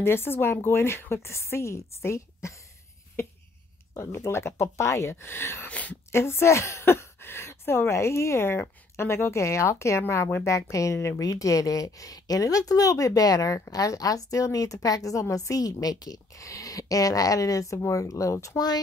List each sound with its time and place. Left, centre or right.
0.0 s a woman's voice: left
3.9 s a woman's voice: left
5.7 s a woman's voice: left
6.1 s a woman's voice: left
10.5 s speech: left
11.2 s a woman's voice: left